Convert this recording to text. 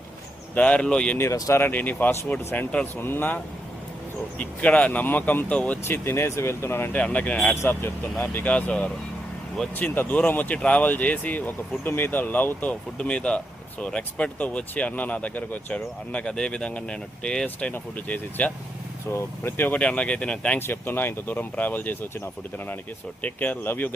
దారిలో ఎన్ని రెస్టారెంట్, ఎన్ని fast food centres ఉన్నా, సో ఇక్కడ నమ్మకంతో వచ్చి తినేసి వెళ్తున్నానంటే అన్నకి నేను హ్యాట్సాఫ్ చెప్తున్నా. Because వచ్చి ఇంత దూరం వచ్చి ట్రావెల్ చేసి ఒక ఫుడ్ మీద లవ్తో, ఫుడ్ మీద సో రెస్పెక్ట్తో వచ్చి అన్న నా దగ్గరకు వచ్చాడు. అన్నకు అదే విధంగా నేను టేస్ట్ అయిన ఫుడ్ చేసి ఇచ్చా. సో ప్రతి ఒక్కటి అన్నకైతే నేను thanks చెప్తున్నా, ఇంత దూరం ట్రావెల్ చేసి వచ్చి నా ఫుడ్ తినడానికి. So take care, love you.